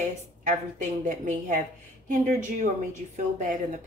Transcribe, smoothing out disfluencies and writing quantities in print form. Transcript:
Everything that may have hindered you or made you feel bad in the